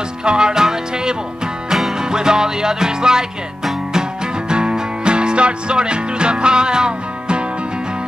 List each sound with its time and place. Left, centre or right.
0.2 s music: right
4.5 s music: right